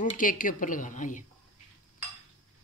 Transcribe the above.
Fruit cake के ऊपर लगाना ये।